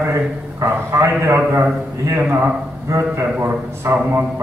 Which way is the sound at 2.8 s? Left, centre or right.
Right.